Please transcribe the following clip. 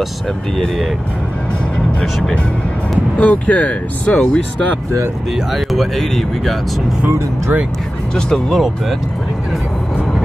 MD-88. There should be. Okay, so we stopped at the Iowa 80. We got some food and drink, just a little bit. We didn't get any food. We